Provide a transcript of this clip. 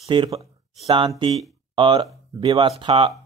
सिर्फ शांति और व्यवस्था।